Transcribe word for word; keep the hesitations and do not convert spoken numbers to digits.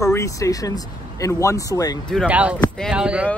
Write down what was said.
Puri stations in one swing. Dude, I'm Doubt, Pakistani, bro.